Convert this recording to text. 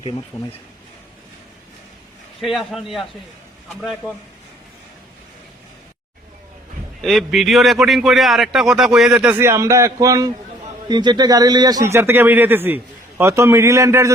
আমার ফোন আছে। সেই আশা নিয়ে আসে আমরা এখন। এই ভিডিও রেকর্ডিং করে আরেকটা কথা কইয়ে যেতেছি, আমরা এখন তিন চারটে গাড়ি লইয়া শিলচর থেকে বেরিয়েতেছি, হয়তো মিডিল্যান্ডের।